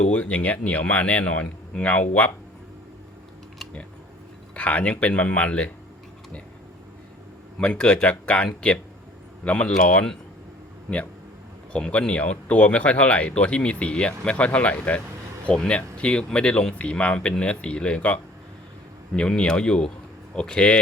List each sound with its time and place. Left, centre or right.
0.1 s speech: centre
4.5 s speech: centre
7.6 s speech: centre
11.7 s speech: centre